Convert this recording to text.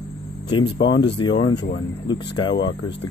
James Bond is the orange one, Luke Skywalker is the